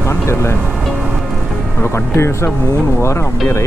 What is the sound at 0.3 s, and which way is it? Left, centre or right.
Speech, left.